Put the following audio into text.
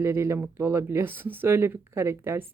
Mutlu olabiliyorsunuz. Öyle bir karaktersiniz.